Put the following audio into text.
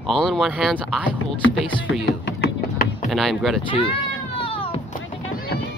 All in one hands, I hold space for you. And I am Greta too.